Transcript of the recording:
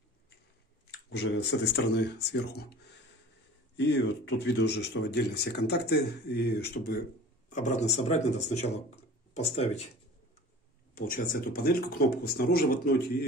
Уже с этой стороны сверху. И вот тут видно уже, что отдельно все контакты. И чтобы обратно собрать, надо сначала поставить, получается, эту панельку, кнопку снаружи воткнуть и